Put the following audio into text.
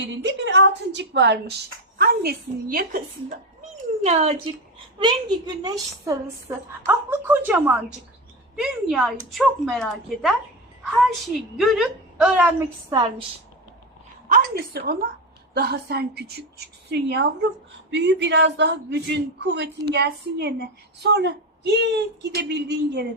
Yerinde bir altıncık varmış. Annesinin yakasında minnacık, rengi güneş sarısı, aklı kocamancık. Dünyayı çok merak eder, her şeyi görüp öğrenmek istermiş. Annesi ona, daha sen küçükçüksün yavrum, büyü biraz daha gücün, kuvvetin gelsin yerine. Sonra git gidebildiğin yere.